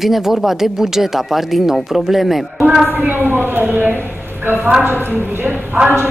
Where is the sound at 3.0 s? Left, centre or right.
Right.